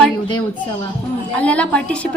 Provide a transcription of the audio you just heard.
ಉದಯ ಉತ್ಸವ. ಅಲ್ಲೆಲ್ಲ ಪಾರ್ಟಿಸಿಪೇಟ್.